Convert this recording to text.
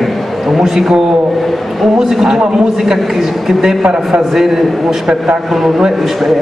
Un músico. Um músico de uma música que dê para fazer um espetáculo, não é?